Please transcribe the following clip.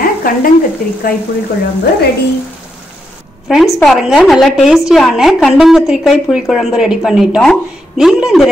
கண்டங்கத்திரிக்காய் புளிக்குழம்பு ready. Friends பாருங்கள், நல்லா டேஸ்டியான கண்டங்கத்திரிக்காய் புளிக்குழம்பு ரெடி பண்ணிட்டோம். நீங்களும் இந்த